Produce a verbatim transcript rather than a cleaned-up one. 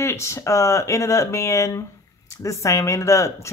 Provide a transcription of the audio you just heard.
Uh, ended up being the same. Ended up